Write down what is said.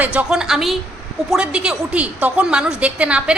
যখন আমি উপরের দিকে উঠি তখন মানুষ দেখতে না পেরে।